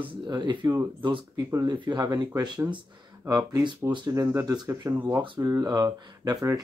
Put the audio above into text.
If you have any questions, please post it in the description box. We'll definitely.